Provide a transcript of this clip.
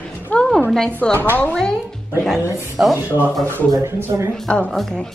Oh, nice little hallway. Wait a minute. Oh. Show off our cool entrance over here. Oh, okay.